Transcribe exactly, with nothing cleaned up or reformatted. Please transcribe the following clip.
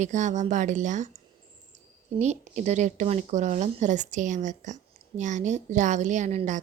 അധികം ആവാൻ പാടില്ല. ഇനി ഇതൊരു എട്ട് മണിക്കൂറോളം റെസ്റ്റ് ചെയ്യാൻ വെക്കാം. ഞാൻ രാവിലെയാണ് ഉണ്ടാക്കുന്നത്.